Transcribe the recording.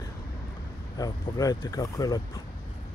Evo, pogledajte kako je lepo.